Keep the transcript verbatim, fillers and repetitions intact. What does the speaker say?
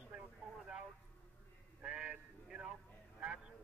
They would pull it out and, you know, ask.